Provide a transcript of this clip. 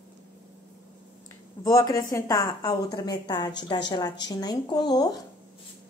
Vou acrescentar a outra metade da gelatina incolor.